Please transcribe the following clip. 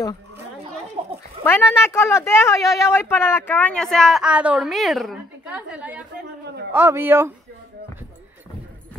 Bueno, Naco, los dejo. Yo ya voy para la cabaña, o sea, a dormir. Obvio.